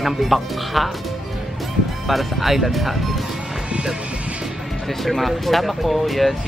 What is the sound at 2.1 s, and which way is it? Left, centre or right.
Speech, centre.